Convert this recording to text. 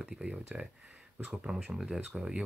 का ये हो जाए, उसको प्रमोशन मिल जाए, उसका ये।